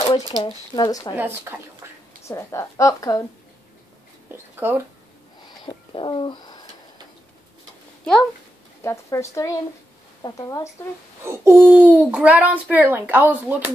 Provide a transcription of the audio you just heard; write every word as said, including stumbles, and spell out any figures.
Whiscash. No, that's Kyogre. That's Kyogre. That's what I thought. Up, code. Here's the code. Here we go. Yep. Got the first three and got the last three. Ooh, Groudon Spirit Link. I was looking.